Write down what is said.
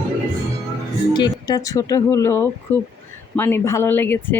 কেকটা ছোট হলেও খুব মানে ভালো লেগেছে।